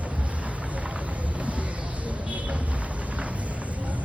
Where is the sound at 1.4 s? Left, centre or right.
Right.